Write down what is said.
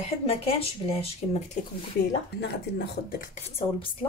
واحد ما كانش بلاش كما قلت لكم قبيلة. هنا غادي ناخذ داك الكفتة والبصله.